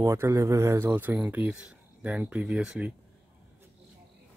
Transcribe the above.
Water level has also increased than previously.